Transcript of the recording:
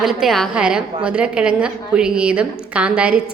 രാവിലത്തെ ആഹാരം മധുരക്കിഴങ്ങ് പുഴുങ്ങിയതും കാന്താരി.